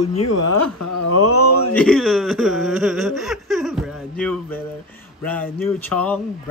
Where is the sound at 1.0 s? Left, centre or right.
Left.